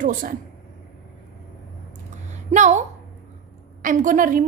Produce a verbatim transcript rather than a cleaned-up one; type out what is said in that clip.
Now I'm gonna remove.